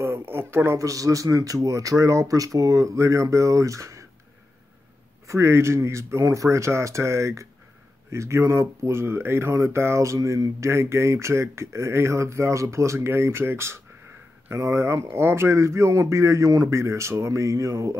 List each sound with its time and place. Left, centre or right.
0.0 s speech: right
5.2 s speech: right